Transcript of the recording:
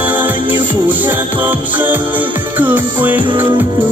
Như phù sa con sông thương quê hương.